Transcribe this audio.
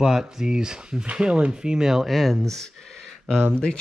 But these male and female ends, they